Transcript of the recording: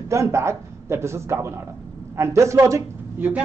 Return back that this is carbonara. And this logic you can